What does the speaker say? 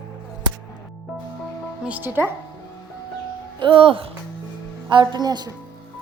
মিষ্টিটা। ও, আর একটা নিয়ে আসো।